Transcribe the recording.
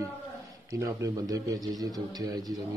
انہاں اپنے بندے بھیجے جی، تے اتھے آئے جی،